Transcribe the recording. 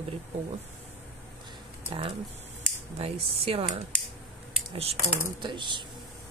Sobrepor, tá? Vai selar as pontas.